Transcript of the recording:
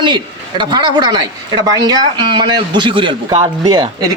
NEET, এটা ফাড়া ফুড়া নাই, এটা বাঙ্গা মানে বুসি করে আলবো। কাঠ দিয়া।